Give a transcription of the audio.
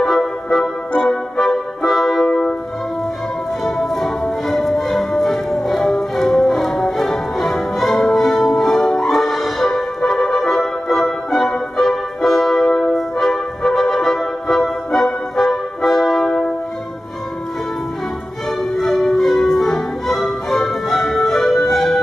(no speech)